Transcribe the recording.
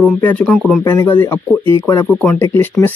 Chrome पे आ चुका हूँ। क्रोम पे आने के बाद आपको एक बार आपको कॉन्टैक्ट लिस्ट में।